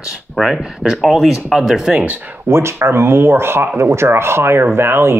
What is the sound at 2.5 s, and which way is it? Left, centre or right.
Speech, right.